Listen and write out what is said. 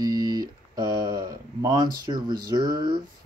The Monster Reserve.